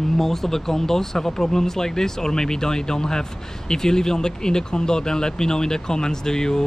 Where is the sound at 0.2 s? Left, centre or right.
Centre.